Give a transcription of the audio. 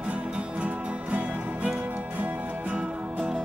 (no speech)